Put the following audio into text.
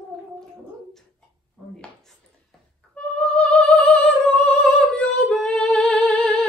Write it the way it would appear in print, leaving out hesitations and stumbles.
Gut. Und jetzt. Caro mio.